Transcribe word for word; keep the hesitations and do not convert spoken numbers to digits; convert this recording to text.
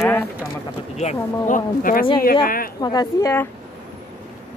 Selamat sampai tujuan. Sama Oh, makasih ya, Kak. Makasih ya.